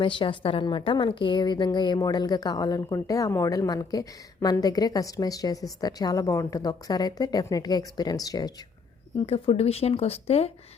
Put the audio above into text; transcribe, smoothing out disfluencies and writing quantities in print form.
చేస్తారనమాట. మనకి ఏ విధంగా ఏ మోడల్గా కావాలనుకుంటే ఆ మోడల్ మనకి మన దగ్గరే కస్టమైజ్ చేసిస్తారు. చాలా బాగుంటుంది. ఒకసారి అయితే డెఫినెట్గా ఎక్స్పీరియన్స్ చేయొచ్చు. ఇంకా ఫుడ్ విషయానికి వస్తే